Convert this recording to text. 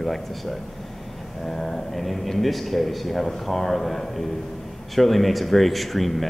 We like to say. And in this case, you have a car that certainly makes a very extreme